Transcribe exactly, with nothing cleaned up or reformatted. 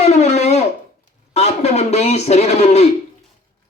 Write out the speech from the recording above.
మానవుల్లో ఆత్మ ఉంది, శరీరం ఉంది.